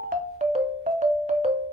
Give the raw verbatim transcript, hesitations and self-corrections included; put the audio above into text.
(no speech)